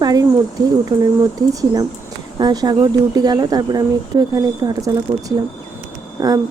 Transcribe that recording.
বাড়ির মধ্যেই, উঠোনের মধ্যেই ছিলাম। সাগর ডিউটি গেল, তারপরে আমি একটু এখানে একটু হাঁটাচলা করছিলাম।